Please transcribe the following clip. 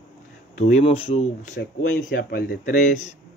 Tuvimos su secuencia par de 3.